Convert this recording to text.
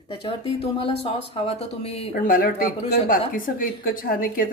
त्याच्यावरती तुम्हाला सॉस हवा तर तुम्ही पण मला वाटतं इतकं वापरू शकता. बाकी सगळं इतकं छान आहे की आता.